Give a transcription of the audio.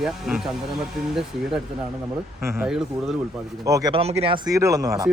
ഒരു ചന്ദനമരത്തിന്റെ സീഡ് എടുത്തിട്ടാണ് നമ്മൾ തൈകൾ കൂടുതൽ ഉൽപ്പാദിപ്പിക്കുന്നത്. ഓക്കെ, അപ്പോൾ നമുക്കിനി ആ സീഡുകളൊന്ന് കാണാം.